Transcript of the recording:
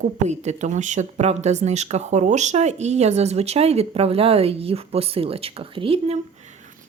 Купити, тому що, правда, знижка хороша, і я зазвичай відправляю її в посилочках рідним.